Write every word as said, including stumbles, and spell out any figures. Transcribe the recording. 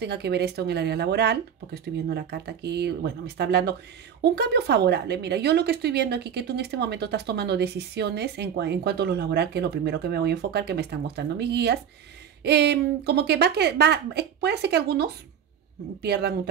Tenga que ver esto en el área laboral, porque estoy viendo la carta aquí, bueno, me está hablando un cambio favorable. Mira, yo lo que estoy viendo aquí, que tú en este momento estás tomando decisiones en, cua-, en cuanto a lo laboral, que es lo primero que me voy a enfocar, que me están mostrando mis guías. Eh, como que va que va, eh, puede ser que algunos pierdan un